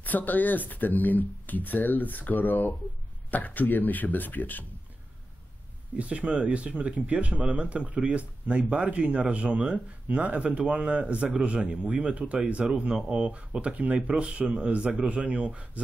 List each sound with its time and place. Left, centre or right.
0.0 s speech: left
5.9 s speech: right